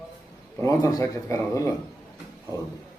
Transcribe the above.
ಪರಮಾತ್ಮನ ಸಾಕ್ಷಾತ್ಕಾರ ಹೌದಲ್ಲ? ಹೌದು.